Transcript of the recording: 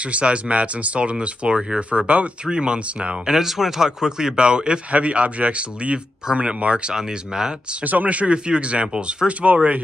Exercise mats installed in this floor here for about 3 months now. And I just want to talk quickly about if heavy objects leave permanent marks on these mats. And so I'm going to show you a few examples. First of all, right